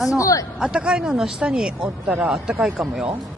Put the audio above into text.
すごい。あったかいのの下におったらあったかいかもよ。